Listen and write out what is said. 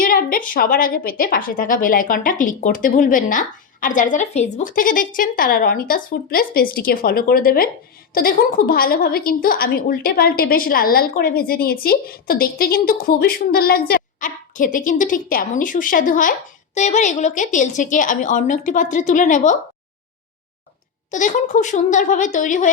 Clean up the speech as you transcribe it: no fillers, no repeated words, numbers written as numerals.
Update সবার আগে পেতে পাশে থাকা বেল আইকনটা ক্লিক করতে ভুলবেন না। আর যারা যারা ফেসবুক থেকে দেখছেন তারা রনিতাস ফুড প্লেস পেজটিকে ফলো করে দেবেন। তো দেখুন, খুব ভালোভাবে কিন্তু আমি উল্টে পাল্টে বেশ লাল লাল করে ভেজে নিয়েছি। তো দেখতে কিন্তু খুবই সুন্দর লাগছে আর খেতে কিন্তু ঠিক তেমনই সুস্বাদু হয়। তো এবার এগুলোকে তেল ছেঁকে আমি অন্য একটি পাত্রে তুলে নেব। তো দেখুন, খুব সুন্দরভাবে তৈরি হয়ে